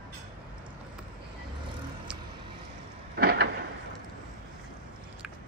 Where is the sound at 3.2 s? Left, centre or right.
Right.